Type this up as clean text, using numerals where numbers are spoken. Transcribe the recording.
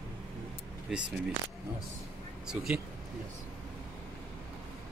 This maybe. No? Yes. It's okay? Yes.